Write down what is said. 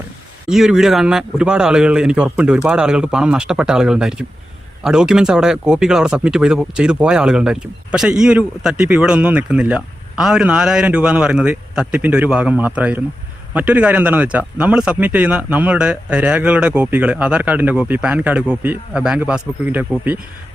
ഈ ഒരു വീഡിയോ കാണുന്ന ഒരുപാട് ആളുകൾ, എനിക്ക് ഉറപ്പുണ്ട്, ഒരുപാട് ആളുകൾക്ക് പണം നഷ്ടപ്പെട്ട ആളുകളുണ്ടായിരിക്കും. ആ ഡോക്യുമെൻറ്റ്സ് അവിടെ കോപ്പികൾ അവിടെ സബ്മിറ്റ് ചെയ്ത് പോയ ആളുകളുണ്ടായിരിക്കും. പക്ഷേ ഈ ഒരു തട്ടിപ്പ് ഇവിടെ ഒന്നും നിൽക്കുന്നില്ല. ആ ഒരു 4000 രൂപ എന്ന് പറയുന്നത് തട്ടിപ്പിന്റെ ഒരു ഭാഗം മാത്രമായിരുന്നു. മറ്റൊരു കാര്യം എന്താണെന്ന് വെച്ചാൽ, നമ്മൾ സബ്മിറ്റ് ചെയ്യുന്ന നമ്മളുടെ രേഖകളുടെ കോപ്പികൾ, ആധാർ കാർഡിന്റെ copy, PAN card copy, bank പാസ്ബുക്കിന്റെ copy,